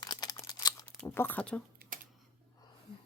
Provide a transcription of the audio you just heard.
오빠 가져.